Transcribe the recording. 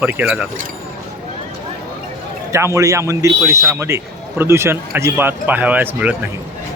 केला जातो. त्यामुळे या मंदिर परिसरामध्ये प्रदूषण अजिबात पाहावयास मिळत नाही.